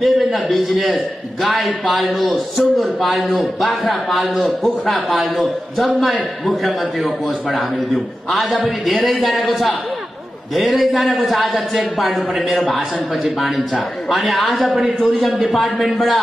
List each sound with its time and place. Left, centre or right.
0.0 s a man's voice: centre